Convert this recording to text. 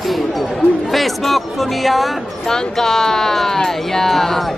Facebook Fumiya Sankai. Yeah.